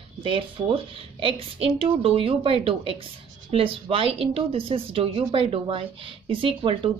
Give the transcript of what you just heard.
Therefore, x into dou u by dou x plus y into this is dou u by dou y is equal to.